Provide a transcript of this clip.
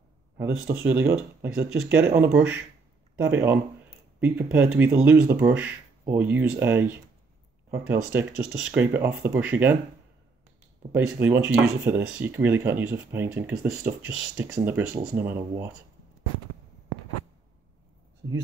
How this stuff's really good. Like I said, just get it on a brush, dab it on, be prepared to either lose the brush or use a cocktail stick just to scrape it off the brush again. But basically, once you use it for this, you really can't use it for painting because this stuff just sticks in the bristles no matter what. So use